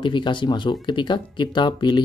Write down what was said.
Notifikasi masuk ketika kita pilih.